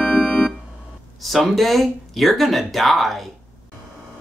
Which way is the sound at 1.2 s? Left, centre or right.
Centre.